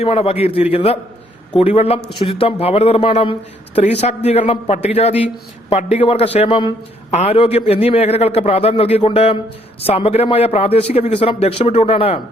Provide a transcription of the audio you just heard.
വകയിരുത്തിയിരിക്കുന്നത്. കുടിവെള്ളം, ശുചിത്വം, ഭവന നിർമ്മാണം, സ്ത്രീ ശാക്തീകരണം, പട്ടികജാതി പട്ടികവർഗ ക്ഷേമം, ആരോഗ്യം എന്നീ മേഖലകൾക്ക് പ്രാധാന്യം നൽകിക്കൊണ്ട് സമഗ്രമായ പ്രാദേശിക വികസനം ലക്ഷ്യമിട്ടുകൊണ്ടാണ്.